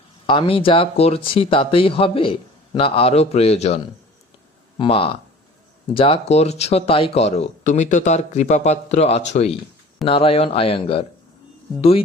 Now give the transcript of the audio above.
আমি যা করছি তাতেই হবে, না আরও প্রয়োজন? মা, যা করছ তাই করো, তুমি তো তার কৃপাপাত্র আছোই। নারায়ণ আয়ঙ্গার। দুই।